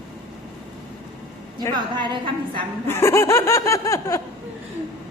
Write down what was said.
อย่าเป่าไทยด้วยคำที่สามไทย